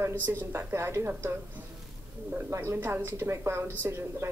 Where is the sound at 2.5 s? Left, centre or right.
Right.